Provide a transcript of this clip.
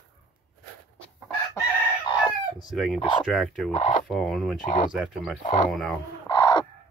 Let's see if I can distract her with the phone. When she goes after my phone, I'll